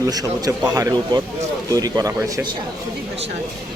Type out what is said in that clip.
সব হচ্ছে পাহাড়ের উপর তৈরি করা হয়েছে।